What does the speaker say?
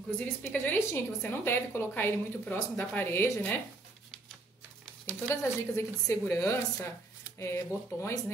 Inclusive explica direitinho que você não deve colocar ele muito próximo da parede, né? Tem todas as dicas aqui de segurança, botões, né?